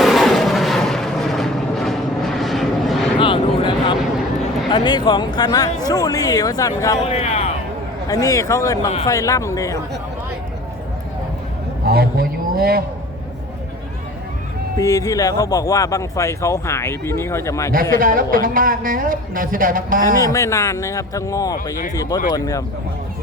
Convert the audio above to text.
อ้าวดูนะครับ อันนี้ของคณะชูลี่วสันครับ อันนี้เขาเอิ้นบังไฟล่ำเนี่ยครับ เอาโบอยู ปีที่แล้วเขาบอกว่าบังไฟเขาหาย ปีนี้เขาจะมา น่าเสียดายแล้ว แก้ตัว ตัวมากๆนะครับน่าเสียดายมากๆ อันนี้ไม่นานนะครับ ถ้างอไปยังสีบ่โดนครับ